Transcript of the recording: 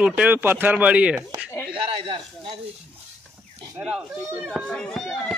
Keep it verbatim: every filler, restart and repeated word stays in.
टूटे हुए पत्थर बड़ी है। इधर इधर।